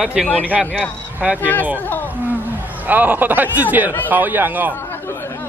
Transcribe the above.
他舔我，你看，你看，他在舔我。哦，他一直舔，好痒哦。